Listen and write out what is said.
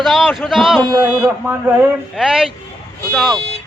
সোজাও সোজাও। বিসমিল্লাহির রহমান রহিম। এই সোজাও।